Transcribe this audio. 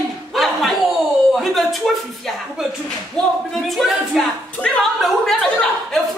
Woyɛ hwan? Mebɛtu afiri fie ha. Wobɛtu me. Wo mebɛtu afiri fie ha. Me ma wobɛwu me abɛdeda efunu.